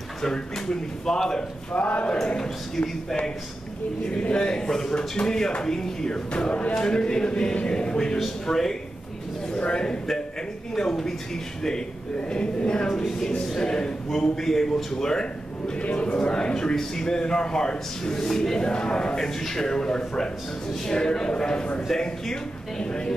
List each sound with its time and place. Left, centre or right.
0.2 s a man's voice: centre
1.7 s a man's voice: left
2.2 s a man's voice: centre
4.1 s a man's voice: left
8.5 s a man's voice: centre
9.5 s a man's voice: left
10.7 s a man's voice: centre
12.3 s a man's voice: left
14.3 s a man's voice: centre
15.8 s a man's voice: left; by 18.7 s centre
18.7 s a man's voice: left